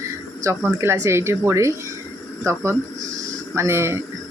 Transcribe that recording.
যখন ক্লাস 8-এ পড়ি তখন মানে।